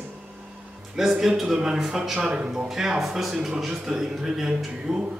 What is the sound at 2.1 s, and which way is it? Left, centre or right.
A man's voice, centre.